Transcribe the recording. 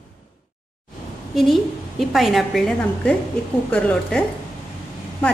ഇനി ഈ പൈനാപ്പിളിനെ നമുക്ക് ഈ കുക്കറിലോട്ട്.